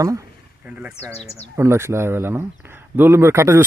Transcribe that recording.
2,50,000. 2,50,000. దూళ్ళు మీరు కట్ట.